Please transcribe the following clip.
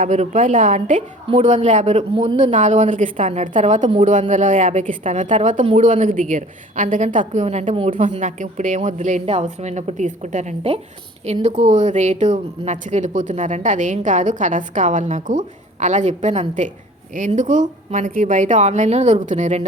రూ. 50 అంటే 350 ముందు 400కి ఇస్తా అన్నాడు. తర్వాత 350కి ఇస్తాను, తర్వాత 300కి దిగారు. అందుకని తక్కువ ఏమనంటే 300 నాకు ఇప్పుడు ఏం వద్దులేండి, అవసరమైనప్పుడు తీసుకుంటారంటే, ఎందుకు రేటు నచ్చక వెళ్ళిపోతున్నారంటే అదేం కాదు, కలర్స్ కావాలి నాకు అలా చెప్పాను అంతే. ఎందుకు మనకి బయట ఆన్లైన్లోనే దొరుకుతున్నాయి.